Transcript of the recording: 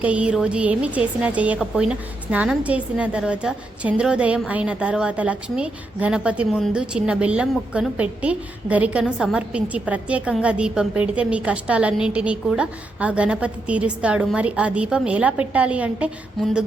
ఈ రోజు ఏమి చేసినా చేయకపోయినా స్నానం చేసిన తర్వాత చంద్రోదయం అయిన తర్వాత లక్ష్మీ గణపతి ముందు చిన్న బెల్లం ముక్కను పెట్టి గరికను సమర్పించి ప్రత్యేకంగా దీపం పెడితే మీ కష్టాలన్నింటినీ కూడా ఆ గణపతి తీరుస్తాడు. మరి ఆ దీపం ఎలా పెట్టాలి అంటే ముందు.